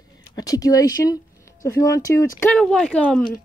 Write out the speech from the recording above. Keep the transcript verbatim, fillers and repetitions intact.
Articulation. So if you want to, it's kind of like um.